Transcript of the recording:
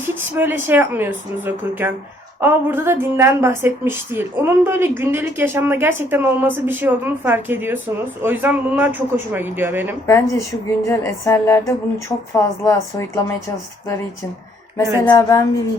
Hiç böyle şey yapmıyorsunuz okurken. Aa, burada da dinden bahsetmiş değil. Onun böyle gündelik yaşamda gerçekten olması bir şey olduğunu fark ediyorsunuz. O yüzden bunlar çok hoşuma gidiyor benim. Bence şu güncel eserlerde bunu çok fazla soyutlamaya çalıştıkları için. Mesela ben bir